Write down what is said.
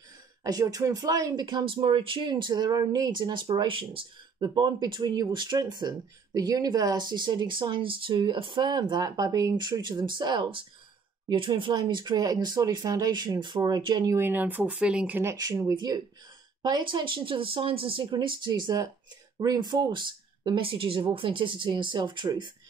As your twin flame becomes more attuned to their own needs and aspirations, the bond between you will strengthen. The universe is sending signs to affirm that by being true to themselves, your twin flame is creating a solid foundation for a genuine and fulfilling connection with you. Pay attention to the signs and synchronicities that reinforce the messages of authenticity and self-truth.